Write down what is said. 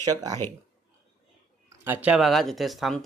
आहे. आजच्या भागात इथेच थांबतो.